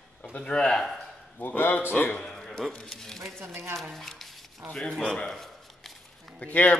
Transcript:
Of the draft will go to Wait, something happened. Oh. James Horvath. The Care.